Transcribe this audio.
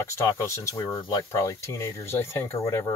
Taco since we were like probably teenagers, I think, or whatever.